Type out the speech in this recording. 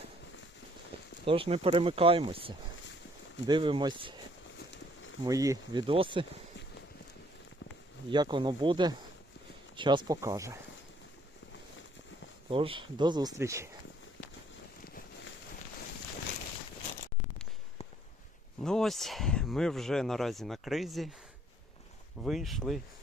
Тож не перемикаємося, дивимось мої відоси. Як воно буде, час покаже. Тож, до зустрічі. Ну ось, ми вже наразі на кризі вийшли.